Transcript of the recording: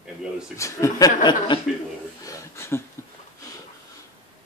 And the other 60 grand will be paid later. Yeah.